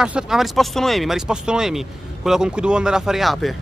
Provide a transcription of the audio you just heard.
Ha risposto Noemi, mi ha risposto Noemi, quella con cui dovevo andare a fare ape.